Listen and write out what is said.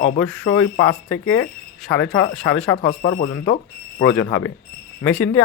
অবশ্যই 5 থেকে 7.5 হর্সপাওয়ার পর্যন্ত প্রয়োজন হবে। মেশিনটি।